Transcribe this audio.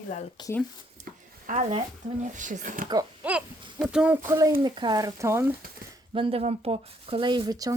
Lalki. Ale to nie wszystko. O, bo tu mam kolejny karton. Będę Wam po kolei wyciągać.